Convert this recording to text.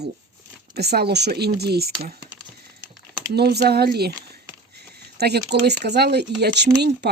Писало, що індійська. Ну, взагалі, так як колись казали, ячмінь.